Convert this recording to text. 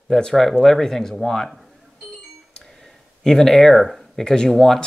That's right. Well, everything's a want. Even air, because you want